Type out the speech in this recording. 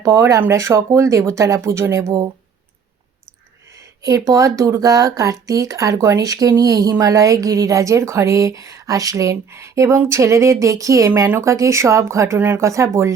পর আমরা সকল দেবতারা পুজো নেব। এরপর দুর্গা কার্তিক আর গণেশকে নিয়ে হিমালয়ে গিরিরাজের ঘরে আসলেন এবং ছেলেদের দেখিয়ে মেনকাকে সব ঘটনার কথা বললেন।